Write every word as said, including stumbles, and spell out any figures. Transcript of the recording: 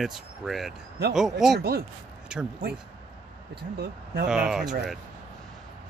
It's red. oh, oh. No, it turned blue. It turned Wait, it turned blue. No, now it turned oh, it's red. red.